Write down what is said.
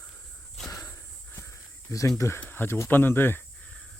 유생들 아직 못 봤는데.